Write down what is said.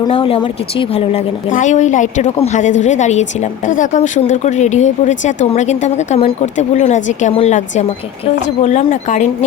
না হলে আমার কিছুই ভালো লাগে না। তাই ওই লাইটটা এরকম হাতে ধরে দাঁড়িয়েছিলাম। তো দেখো আমি সুন্দর করে রেডি হয়ে পড়েছি, আর তোমরা কিন্তু আমাকে কমেন্ট করতে ভুলো না যে কেমন লাগছে আমাকে। ওই যে বললাম না কারেন্ট।